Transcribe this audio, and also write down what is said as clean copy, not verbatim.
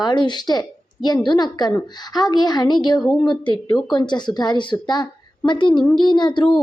ಬಾಳು ಇಷ್ಟೇ ಎಂದು ನಕ್ಕನು. ಹಾಗೆ ಹಣೆಗೆ ಹೂಮುತ್ತಿಟ್ಟು ಕೊಂಚ ಸುಧಾರಿಸುತ್ತಾ, ಮತ್ತೆ ನಿಂಗೇನಾದರೂ.